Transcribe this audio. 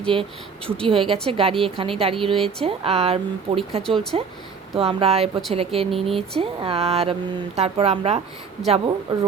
যে ছুটি হয়ে গেছে, গাড়ি এখানেই দাঁড়িয়ে রয়েছে আর পরীক্ষা চলছে। তো আমরা এরপর ছেলেকে নিয়ে নিয়েছি আর তারপর আমরা যাব।